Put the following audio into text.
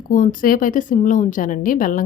కొంతసేపు అయితే సిమ్లో ఉంచానండి. బెల్లం.